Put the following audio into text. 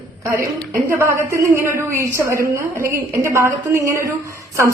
കാര്യം എന്റെ ഭാഗത്തു നിന്ന് ഇങ്ങനെ ഒരു വീഴ്ച വരുന്ന, അല്ലെങ്കിൽ എന്റെ ഭാഗത്തു നിന്ന് ഇങ്ങനെ ഒരു